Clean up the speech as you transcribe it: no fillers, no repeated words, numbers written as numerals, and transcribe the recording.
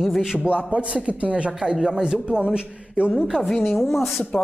Em vestibular, pode ser que tenha já caído já, mas eu pelo menos eu nunca vi nenhuma situação.